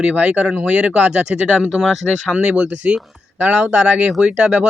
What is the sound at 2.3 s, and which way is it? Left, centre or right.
A man's voice, right.